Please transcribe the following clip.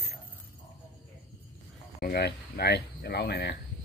Mọi người, đây cái lỗ này nè.